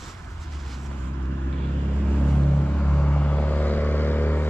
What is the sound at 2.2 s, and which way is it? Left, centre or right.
Vehicle, left.